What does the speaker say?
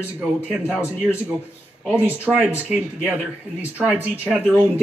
Ago, 10,000 years ago, all these tribes came together, and these tribes each had their own